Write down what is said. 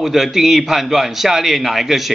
的定义判断，下列哪一个选？